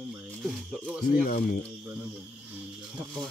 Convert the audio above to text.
Ni amu.